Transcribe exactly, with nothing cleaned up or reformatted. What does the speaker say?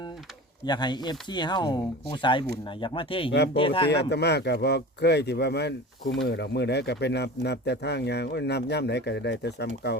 อยากให้ FC เฮาผู้สายบุญน่ะอยากมาเทหิน ว่าปกติ เททางนำ อาตมาก็พอเคยที่ว่ามันคู่มือดอกมือใดก็ไปนับนับแต่ทางยางโอ้ยนับย่ำไหนก็ได้แต่ซ้ำเก่า